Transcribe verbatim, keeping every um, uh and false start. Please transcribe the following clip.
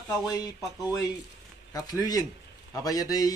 Kawai pakawai katluying. Haba yadai.